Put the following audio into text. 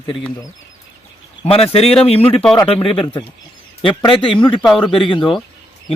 పెరిగిందో మన శరీరం ఇమ్యూనిటీ పవర్ ఆటోమేటిక్గా పెరుగుతుంది. ఎప్పుడైతే ఇమ్యూనిటీ పవర్ పెరిగిందో.